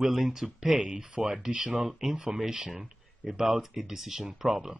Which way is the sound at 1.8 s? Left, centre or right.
Centre.